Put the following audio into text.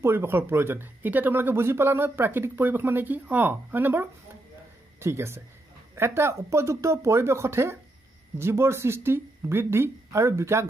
পৰিৱেশৰ প্ৰয়োজন। এতিয়া তোমালোকে বুজি পালা নহয় প্ৰাকৃতিক পৰিৱেশ মানে কি? হয়নে বাৰু? ঠিক আছে। এটা উপযুক্ত পৰিৱেশতহে জীৱৰ সৃষ্টি, বৃদ্ধি আৰু বিকাশ।